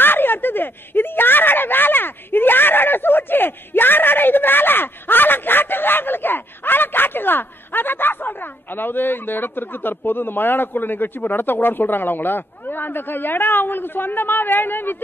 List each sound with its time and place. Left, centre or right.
0.0 s speech: left